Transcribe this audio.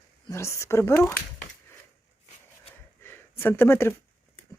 Зараз приберу. Сантиметрів.